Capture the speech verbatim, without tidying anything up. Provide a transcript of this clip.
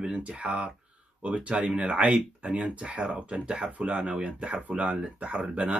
بالانتحار، وبالتالي من العيب أن ينتحر أو تنتحر فلانة أو ينتحر فلان، ينتحر البنات.